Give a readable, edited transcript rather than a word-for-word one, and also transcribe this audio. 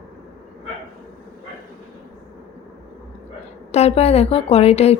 তারপরে দেখো কড়াইটা।